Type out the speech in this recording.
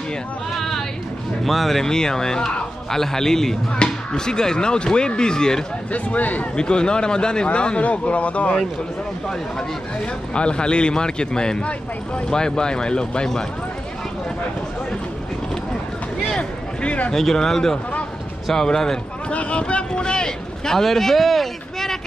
Madre mia, man. Al Halili. You see, guys, now it's way busier. This way. Because now Ramadan is done. Ramadan. Al Halili market, man. Bye bye, my love. Bye bye. Thank you, Ronaldo. Ciao, brother. Αδερφέ!